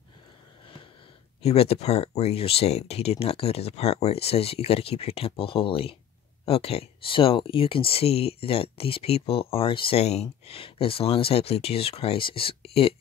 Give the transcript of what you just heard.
He read the part where you're saved. He did not go to the part where it says you got to keep your temple holy. Okay, so you can see that these people are saying, as long as I believe Jesus Christ is